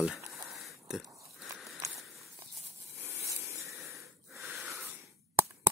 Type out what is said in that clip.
Tuh.